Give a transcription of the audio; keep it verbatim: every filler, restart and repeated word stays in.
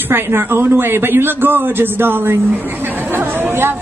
Fright in our own way, but you look gorgeous, darling. Yeah.